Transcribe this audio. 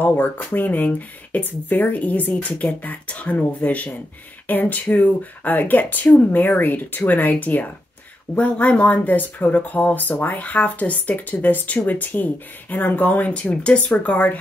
Or cleaning, it's very easy to get that tunnel vision and to get too married to an idea. Well, I'm on this protocol, so I have to stick to this to a T, and I'm going to disregard